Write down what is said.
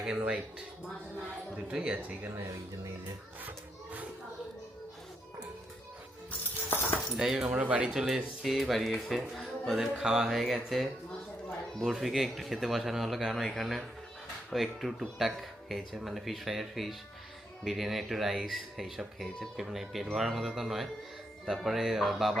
And white দুটোই আছে এখানে, ওই জন্য এই যে। যাই হোক, আমরা বাড়ি চলে এসেছি। বাড়ি এসে ওদের খাওয়া হয়ে গেছে। বরফিকে একটু খেতে বসানো হলো, কারণ এখানে ও একটু টুকটাক খেয়েছে, মানে ফিশ ফ্রাইয়ের ফিশ, বিরিয়ানি একটু রাইস এইসব খেয়েছে, মানে পেট ভরার মতো তো নয়। তারপরে বাবা।